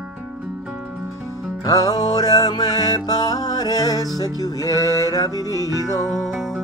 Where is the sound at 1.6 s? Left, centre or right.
Left.